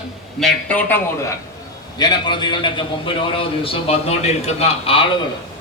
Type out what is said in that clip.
നെട്ടോട്ടം ഓടുകയാണ്. ജനപ്രതിനിധികളുടെയൊക്കെ മുമ്പിൽ ഓരോ ദിവസവും വന്നുകൊണ്ടിരിക്കുന്ന ആളുകൾ.